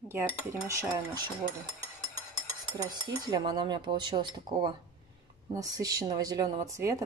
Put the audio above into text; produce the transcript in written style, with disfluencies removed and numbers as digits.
Я перемешаю нашу воду с красителем. Она у меня получилась такого насыщенного зеленого цвета.